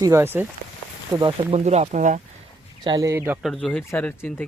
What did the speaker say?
রয়েছে। তো দর্শক বন্ধুরা, আপনারা চাইলে এই ডক্টর জহির স্যারের চিন থেকে।